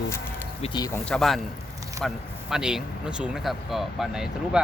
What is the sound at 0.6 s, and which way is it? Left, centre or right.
Speech, centre.